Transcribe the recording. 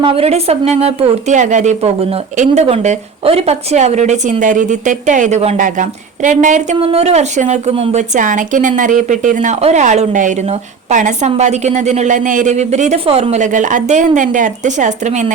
അവരുടെ സ്വപ്നങ്ങൾ പൂർത്തിയാകാതെ പോകുന്നു. എന്തുകൊണ്ട്? ഒരു പക്ഷേ അവരുടെ ചിന്താരീതി തെറ്റായതുകൊണ്ടാകാം. 2300 വർഷങ്ങൾക്ക് മുമ്പ് ചാണക്യൻ എന്നറിയപ്പെട്ടിരുന്ന ഒരാളുണ്ടായിരുന്നു. പണം സമ്പാദിക്കുന്നതിനുള്ള നേരെ വിപരീത ഫോർമുലകൾ അദ്ദേഹം തന്റെ അർത്ഥശാസ്ത്രം എന്ന